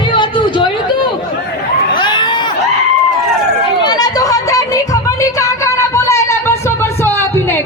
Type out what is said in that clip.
હતું, જોયું તું? અહીંયાના તો હતા જ નહીં, ખબર નહીં કાકાના બોલાયેલા 200 200 આપીને.